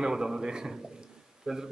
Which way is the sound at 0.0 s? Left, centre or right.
Centre.